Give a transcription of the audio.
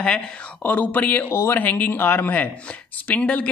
है और ऊपर ये over hanging arm है। स्पिंडल के।